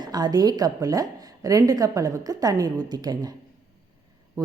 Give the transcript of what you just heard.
அதே கப்பில் 2 கப் அளவுக்கு தண்ணீர் ஊற்றிக்கங்க.